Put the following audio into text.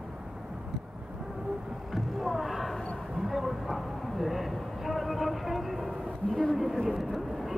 미세먼지 나쁜데 차라리 미세먼지 속에서도.